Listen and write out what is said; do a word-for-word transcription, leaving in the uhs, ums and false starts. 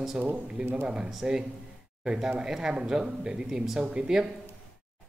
Số, lưu nó vào bảng C, khởi tạo lại ét hai bằng rỗng để đi tìm xâu kế tiếp.